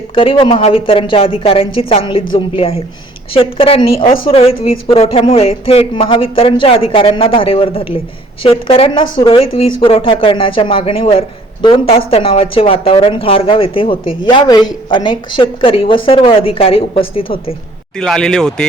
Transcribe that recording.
शेतकरी व महावितरणच्या अधिकाऱ्यांची चांगलीच जुंपली आहे. शेतकऱ्यांनी असुरळीत वीज पुरवठ्यामुळे थेट महावितरणच्या अधिकाऱ्यांना धारेवर धरले. शेतकऱ्यांना सुरळीत वीज पुरवठा करण्याच्या मागणीवर 2 तास तणावाचे वातावरण घारगाव येथे होते. यावेळी अनेक शेतकरी व सर्व अधिकारी उपस्थित होते. आलेले होते.